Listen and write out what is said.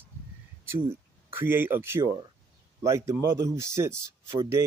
to create a cure, like the mother who sits for days.